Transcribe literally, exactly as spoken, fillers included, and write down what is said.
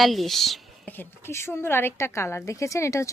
বিয়াল্লিশ। দেখেন কি সুন্দর আরেকটা কালার দেখেছেন, এটা হচ্ছে।